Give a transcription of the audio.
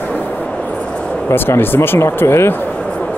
Ich weiß gar nicht, sind wir schon aktuell?